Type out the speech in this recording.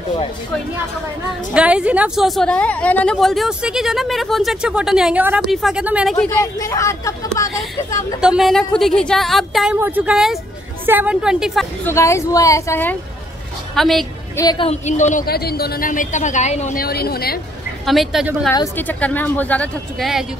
कोई नहीं, आपको ना। गाइस इन्हें अफसोस हो रहा है, इन्होंने बोल दिया उससे कि जो ना मेरे फोन से अच्छे फोटो नहीं आएंगे, और अब रिफा के तो मैंने खींचा, मेरे हाथ कब कब आ गए इसके सामने, तो मैंने खुद ही खींचा। अब टाइम हो चुका है 7:25। तो गाइस हुआ ऐसा है, हम एक हम इन दोनों का, जो इन दोनों ने हमें इतना भगाया, इन्होंने और इन्होंने हमें इतना जो भगाया, उसके चक्कर में हम बहुत ज़्यादा थक चुके हैं। As you.